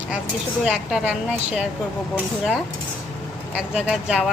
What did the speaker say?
আজকে শুধু একটা রান্নাই শেয়ার করব বন্ধুরা, এক জায়গায় যাওয়ার।